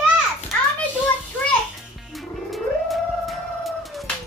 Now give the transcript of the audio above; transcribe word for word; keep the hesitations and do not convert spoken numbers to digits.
Yes, I wanna do a trick.